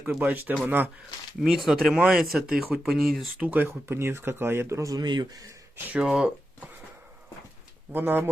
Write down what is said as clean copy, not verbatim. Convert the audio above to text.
Як ви бачите, вона міцно тримається, ти хоч по ній стукай, хоч по ній скакай. Я розумію, що вона.